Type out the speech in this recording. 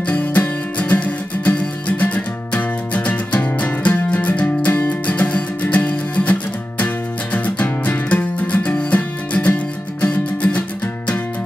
(no speech)